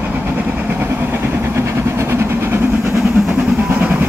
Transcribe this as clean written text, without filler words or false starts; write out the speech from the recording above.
(no speech)